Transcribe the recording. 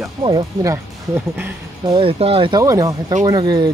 Bueno, mira, está bueno que